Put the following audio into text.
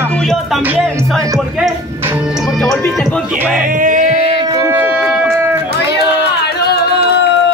Tuyo también, ¿sabes por qué? Porque volviste con tu ex.